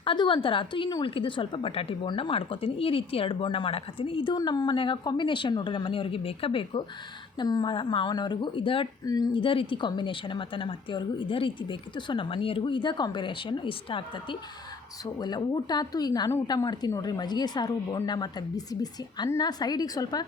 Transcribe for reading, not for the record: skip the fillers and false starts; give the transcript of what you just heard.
ಅದು ಒಂಥರ ಆಯ್ತು. ಇನ್ನು ಉಳ್ಕಿದ್ದು ಸ್ವಲ್ಪ ಬಟಾಟಿ ಬೋಂಡ ಮಾಡ್ಕೋತೀನಿ. ಈ ರೀತಿ ಎರಡು ಬೋಂಡ ಮಾಡಕತ್ತೀನಿ. ಇದು ನಮ್ಮ ಮನ್ಯಾಗ ಕಾಂಬಿನೇಷನ್ ನೋಡಿರಿ, ನಮ್ಮ ಮನೆಯವ್ರಿಗೆ ಬೇಕೇ ಬೇಕು. ನಮ್ಮ ಮಾವನವ್ರಿಗೂ ಇದೇ ರೀತಿ ಕಾಂಬಿನೇಷನ್, ಮತ್ತು ನಮ್ಮ ಅತ್ತೆಯವ್ರಿಗೂ ಇದೇ ರೀತಿ ಬೇಕಿತ್ತು. ಸೊ ನಮ್ಮ ಮನೆಯವ್ರಿಗೂ ಇದೇ ಕಾಂಬಿನೇಷನ್ ಇಷ್ಟ ಆಗ್ತೈತಿ. ಸೊ ಎಲ್ಲ ಊಟ ಆಯ್ತು. ಈಗ ನಾನು ಊಟ ಮಾಡ್ತೀನಿ ನೋಡಿರಿ. ಮಜ್ಜಿಗೆ ಸಾರು, ಬೋಂಡ ಮತ್ತು ಬಿಸಿ ಬಿಸಿ ಅನ್ನ, ಸೈಡಿಗೆ ಸ್ವಲ್ಪ.